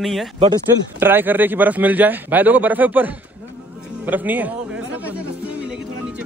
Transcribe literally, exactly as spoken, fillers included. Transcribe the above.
नहीं है, but still try कर रहे हैं कि बर्फ मिल जाए। भाई देखो बर्फ है ऊपर, बर्फ नहीं है।